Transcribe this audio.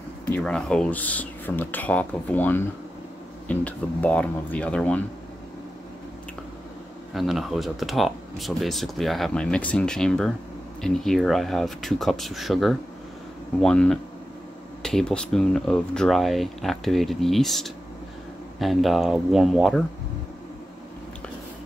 You run a hose from the top of one into the bottom of the other one, and then a hose at the top. So basically I have my mixing chamber. In here I have 2 cups of sugar, 1 tablespoon of dry activated yeast, and warm water.